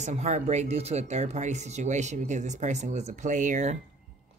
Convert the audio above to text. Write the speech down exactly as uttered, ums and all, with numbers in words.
Some heartbreak due to a third party situation because this person was a player.